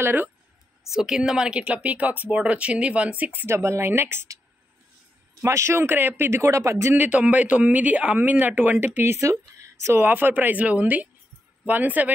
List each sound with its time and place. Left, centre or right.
0.0 s speech: right
0.8 s a woman's voice: centre
3.4 s a man's voice: right
5.4 s a man's voice: right
7.0 s speech: centre